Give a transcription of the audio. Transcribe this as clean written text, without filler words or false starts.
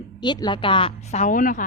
อิฐแล้วก็เสาเนาะค่ะ